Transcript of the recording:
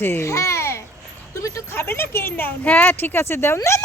হ্যাঁ, তুমি একটু খাবে না? কে নাও। হ্যাঁ ঠিক আছে, দাও। না।